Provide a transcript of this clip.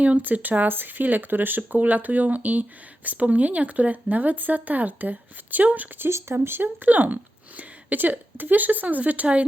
Mijający czas, chwile, które szybko ulatują i wspomnienia, które nawet zatarte, wciąż gdzieś tam się tlą. Wiecie, te wiersze są zwyczajne.